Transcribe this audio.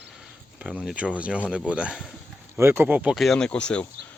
Певно, нічого з нього не буде. Викопав, поки я не косив.